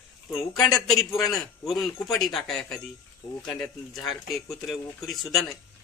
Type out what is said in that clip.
पण उकांड्यात तरी पुराणं वरून कुपाटी टाका एखादी. उकांड्यात झाड ते कुत्रे उकरी सुद्धा नाही.